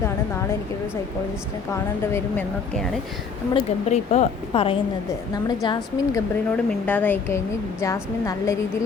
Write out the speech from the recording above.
നാളെ എനിക്കൊരു സൈക്കോളജിസ്റ്റിനെ കാണേണ്ടി വരും എന്നൊക്കെയാണ് നമ്മുടെ ഗബ്രി ഇപ്പോൾ പറയുന്നത്. നമ്മുടെ ജാസ്മിൻ ഗബ്രിനോട് മിണ്ടാതായി കഴിഞ്ഞ് ജാസ്മിൻ നല്ല രീതിയിൽ.